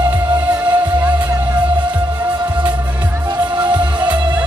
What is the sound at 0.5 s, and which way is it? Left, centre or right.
Music, right.